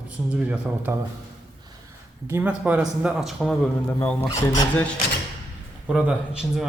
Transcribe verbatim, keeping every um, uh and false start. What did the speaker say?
Üçüncü bir yataq otağı. Qiymət barəsində açıqlama bölümündə məlumat veriləcək. Burada ikinci.